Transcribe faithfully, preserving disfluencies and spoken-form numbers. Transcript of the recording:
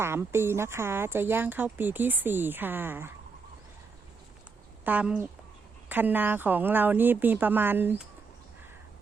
สามปีนะคะ จะย่างเข้าปีที่สี่ค่ะ ตาม คันนาของเรานี่มีประมาณ